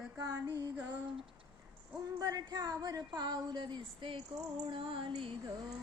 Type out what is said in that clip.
कानी ग, उंबरठ्यावर पाऊल दिसते कोण आली ग.